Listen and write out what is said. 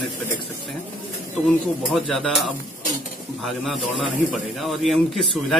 पे देख सकते हैं। तो उनको बहुत ज्यादा अब भागना दौड़ना नहीं पड़ेगा और ये उनकी सुविधा।